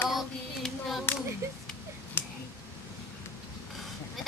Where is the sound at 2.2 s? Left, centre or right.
Left.